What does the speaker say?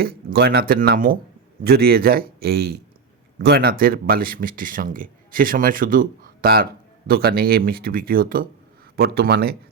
গয়নাথের নামও জড়িয়ে যায় এই গয়নাথের বালিশ মিষ্টির সঙ্গে। সে সময় শুধু তার দোকানে এই মিষ্টি বিক্রি হতো। বর্তমানে।